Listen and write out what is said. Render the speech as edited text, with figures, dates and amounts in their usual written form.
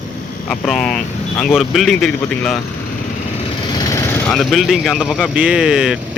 அப்புறம் அங்கே ஒரு பில்டிங் தெரியுது பார்த்தீங்களா? அந்த பில்டிங்க்கு அந்த பக்கம் அப்படியே.